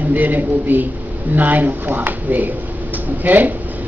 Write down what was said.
And then it will be 9 o'clock there. Okay?